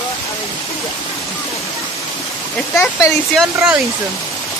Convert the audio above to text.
Esta expedición Robinson.